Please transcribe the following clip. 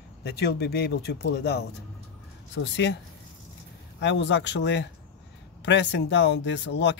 that you'll be able to pull it out. So see, I was actually pressing down this lock.